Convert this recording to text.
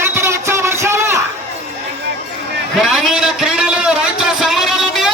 రైతుల ఉత్సాహ వర్షాల గ్రామీణ క్రీడలు రైతుల సంబరాలు.